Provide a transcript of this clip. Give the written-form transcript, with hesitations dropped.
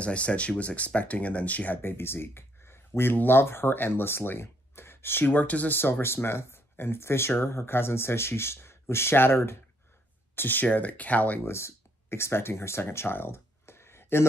As I said, she was expecting, and then she had baby Zeke. We love her endlessly. She worked as a silversmith, and Fisher, her cousin, says she was shattered to share that Callie was expecting her second child. In the